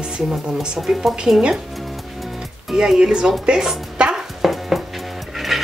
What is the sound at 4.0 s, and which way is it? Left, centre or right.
Music, right.